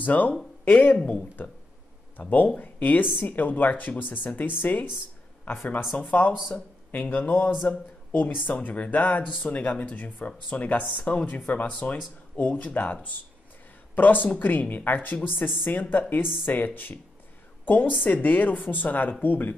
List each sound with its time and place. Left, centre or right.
0.0 s speech: left
5.9 s speech: left